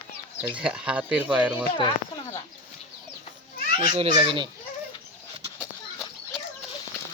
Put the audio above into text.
এই যে হাতের পায়ের মতো। চলে যাবে নি।